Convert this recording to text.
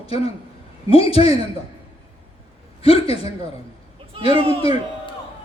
저는 뭉쳐야 된다. 그렇게 생각을 합니다. 여러분들.